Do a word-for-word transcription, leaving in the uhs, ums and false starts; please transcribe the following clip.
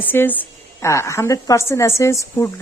S S hundred percent S S food.